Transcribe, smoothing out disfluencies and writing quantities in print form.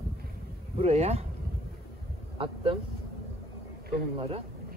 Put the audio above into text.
Buraya attım tohumları.